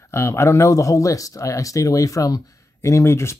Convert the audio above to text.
I don't know the whole list. I stayed away from any major